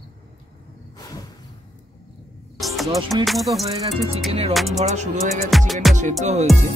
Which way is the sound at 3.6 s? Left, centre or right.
Centre.